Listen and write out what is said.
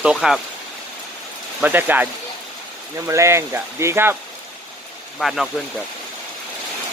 ตกครับ บรรยากาศ เนี่ยมันแรงกะดีครับ บ้านนอกเพื่อนกับ